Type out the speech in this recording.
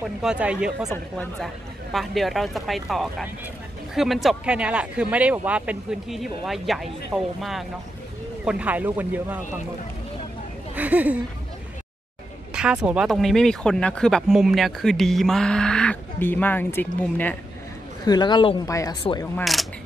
คนก็จะเยอะพอสมควรจ้ะปะเดี๋ยวเราจะไปต่อกัน คือมันจบแค่นี้แหละ คือไม่ได้แบบว่าเป็นพื้นที่ที่แบบว่าใหญ่โตมากเนาะ คนถ่ายรูปกันเยอะมากฝั่งนู้น ถ้าสมมติว่าตรงนี้ไม่มีคนนะ คือแบบมุมเนี้ยคือดีมาก ดีมากจริงๆมุมเนี้ย คือแล้วก็ลงไปอะสวยมากๆ